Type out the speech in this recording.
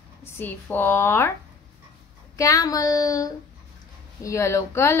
C for camel, yellow color.